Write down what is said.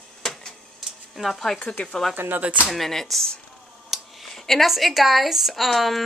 And I'll probably cook it for like another 10 minutes. And that's it, guys.